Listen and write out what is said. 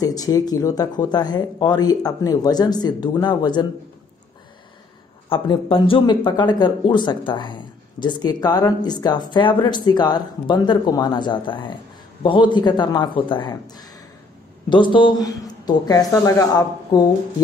से 6 किलो तक होता है और ये अपने वजन से दुगना वजन अपने पंजों में पकड़कर उड़ सकता है, जिसके कारण इसका फेवरेट शिकार बंदर को माना जाता है। बहुत ही खतरनाक होता है। दोस्तों, तो कैसा लगा आपको?